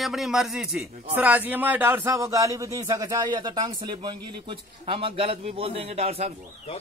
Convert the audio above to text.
अपनी मर्जी छी। सराजी में डॉक्टर साहब गाली भी दी सकता या तो टंग स्लिप होंगी, कुछ हम गलत भी बोल देंगे डॉक्टर साहब।